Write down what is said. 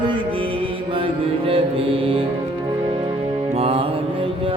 மகிழவே மாலையா.